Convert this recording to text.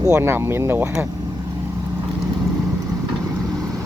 โอ้ น้ำเหม็นแล้ววะ